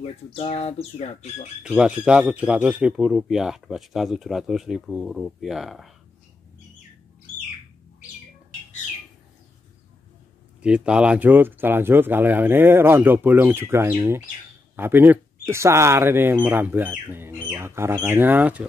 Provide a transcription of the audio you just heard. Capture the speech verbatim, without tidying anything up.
Dua juta tujuh ratus, Pak. Dua juta tujuh ratus ribu rupiah, dua juta tujuh ratus ribu rupiah. Kita lanjut, kita lanjut. Kalau yang ini rondo bolong juga ini. Tapi ini besar ini, merambat nih. Ini akar-akarnya.